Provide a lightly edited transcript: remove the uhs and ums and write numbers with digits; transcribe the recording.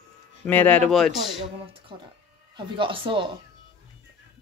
Made out of wood. You're gonna have to cut it. Have you got a saw?